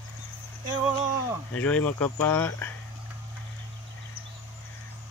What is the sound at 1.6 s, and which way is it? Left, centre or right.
Speech, centre.